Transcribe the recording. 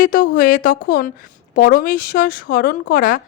হয়ে তখন পরমেশ্বর স্মরণ করা।